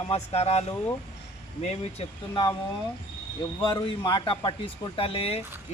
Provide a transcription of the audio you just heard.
నమస్కారాలు. మేము చెప్తున్నాము, ఎవ్వరు ఈ మాట పట్టించుకుంటలే.